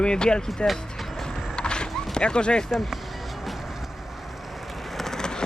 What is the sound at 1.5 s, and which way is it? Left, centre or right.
Horse, left.